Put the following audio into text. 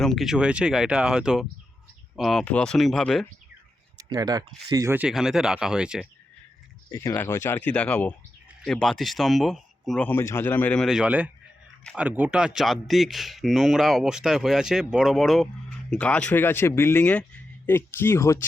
এরকম কিছু হয়েছে। গাড়িটা হয়তো প্রশাসনিকভাবে গাড়িটা সিজ হয়েছে, এখানেতে রাখা হয়েছে, এখানে রাখা হয়েছে। আর কি দেখাবো, এই বাতিস্তম্ভ কোনো রকমের ঝাঁঝরা মেরে মেরে জলে, আর গোটা চারদিক নোংরা অবস্থায় হয়ে আছে, বড় বড় গাছ হয়ে গেছে বিল্ডিংয়ে। এ কি হচ্ছে?